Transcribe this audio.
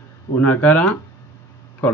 Una cara con